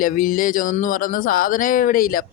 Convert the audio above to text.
Village എന്ന് പറയുന്ന സാധനമേ ഇവിടെ ഇല്ല.